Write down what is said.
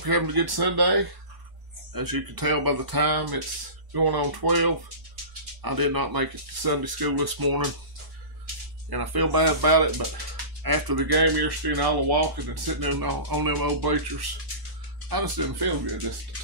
You're having a good Sunday. As you can tell by the time, it's going on 12. I did not make it to Sunday school this morning, and I feel bad about it, but after the game yesterday and all the walking and sitting there on them old bleachers, I just didn't feel good. Just